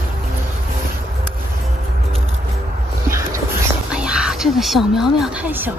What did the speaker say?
哎呀，这个小苗苗太小。